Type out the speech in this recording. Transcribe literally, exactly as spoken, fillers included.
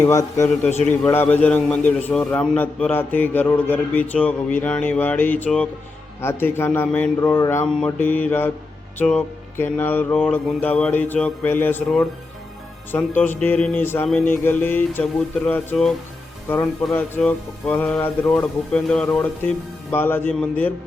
વાત કરું તો શ્રી ભોળા બજરંગ મંદિર સો રામનાથપરાથી ગરુડ ગરબી ચોક, વિરાણીવાડી ચોક, હાથીખાના મેઇન રોડ, રામમઢી ચોક, કેનાલ રોડ, ગુંદાવાડી ચોક, પેલેસ રોડ, સંતોષ ડેરીની સામેની ગલી, ચબુતરા ચોક, કરણપરા ચોક, પ્રહલાદ રોડ, ભૂપેન્દ્ર રોડથી બાલાજી મંદિર.